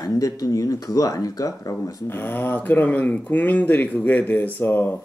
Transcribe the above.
안 됐던 이유는 그거 아닐까라고 말씀드립니다. 아, 그러면 국민들이 그거에 대해서.